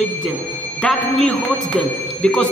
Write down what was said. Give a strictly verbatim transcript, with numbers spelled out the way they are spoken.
Them. That really hurt them because.